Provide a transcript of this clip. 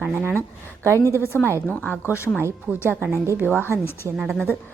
കണ്ണനാണ്. കഴിഞ്ഞ ദിവസമായിരുന്നു ആഘോഷമായി പൂജ കണ്ണന്റെ വിവാഹ നിശ്ചയം നടന്നത്.